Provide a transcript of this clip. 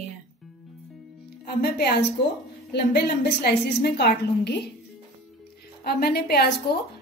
अब मैं प्याज को लंबे लंबे स्लाइसेस में काट लूंगी। अब मैंने प्याज को